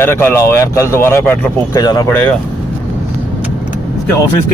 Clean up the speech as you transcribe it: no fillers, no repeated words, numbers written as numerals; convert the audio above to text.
अरे कल आओ यार, कल दोबारा पेट्रोल फूक के जाना पड़ेगा। इसके ऑफिस के।